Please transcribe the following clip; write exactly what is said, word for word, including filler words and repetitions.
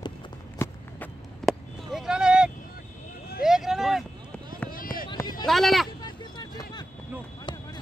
एक रन एक एक रन एक। ला ला ला।